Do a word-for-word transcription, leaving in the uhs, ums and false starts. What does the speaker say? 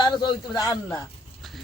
আর না।